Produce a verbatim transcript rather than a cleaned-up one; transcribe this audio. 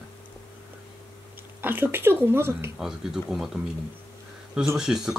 あずきとごまだっけ？うん、小豆とごまとみりん。そうすれば脂質。